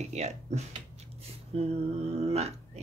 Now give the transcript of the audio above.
Yet. Not.